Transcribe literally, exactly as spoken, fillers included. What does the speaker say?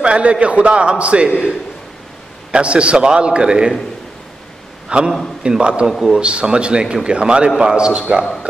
पहले कि खुदा हमसे ऐसे सवाल करे, हम इन बातों को समझ लें, क्योंकि हमारे पास उसका।